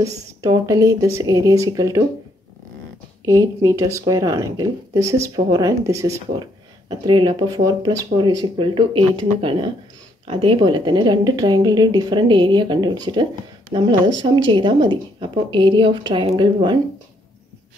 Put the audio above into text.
Totally this area is equal to 8 meter square ആണെങ്കിൽ this is 4 and this is 4, അത്രയേ ഉള്ളൂ. അപ്പോൾ 4 plus 4 is equal to 8 എന്ന് കാണുക. അതേപോലെ തന്നെ രണ്ട് ട്രയാങ്കിളിന്റെ ഡിഫറെൻറ്റ് ഏരിയ കണ്ടുപിടിച്ചിട്ട് നമ്മളത് സം ചെയ്താൽ മതി. അപ്പോൾ area of triangle 1.